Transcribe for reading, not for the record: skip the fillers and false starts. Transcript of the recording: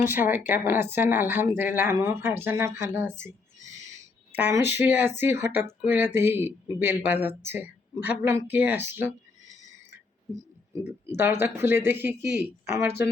সবাই কেমন আছেন? আলহামদুলিল্লাহ, আমিও ফারজানা ভালো আছি। তা আমি শুয়ে আছি, হঠাৎ করে দেখি বেল বাজাচ্ছে। ভাবলাম কে আসলো। দরজা খুলে দেখি কি আমার জন্য।